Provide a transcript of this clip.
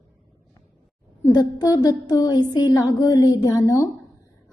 दत्त दत्त ऐसे लागले ध्यान.